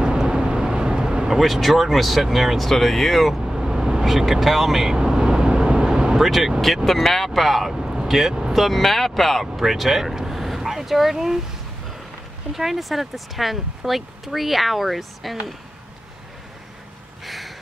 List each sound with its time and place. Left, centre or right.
0.0 s vehicle: right
1.4 s speech: centre
3.5 s speech: centre
4.9 s vehicle: centre
6.1 s speech: centre
6.6 s speech: centre
7.2 s speech: centre
8.5 s speech: centre
12.5 s speech: centre
17.2 s a sound: centre